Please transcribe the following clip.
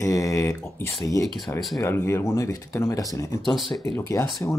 Y 6X a veces, hay algunos de distintas numeraciones. Entonces, lo que hace un